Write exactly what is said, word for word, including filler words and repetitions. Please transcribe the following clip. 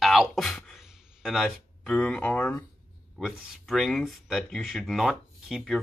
Ow. A nice boom arm with springs that you should not keep your